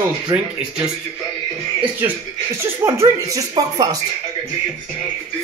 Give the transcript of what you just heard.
Drink is just, it's just one drink. It's just Buckfast.